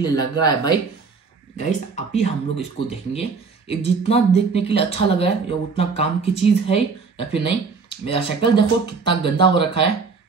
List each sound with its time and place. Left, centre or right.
0.0 s speech: centre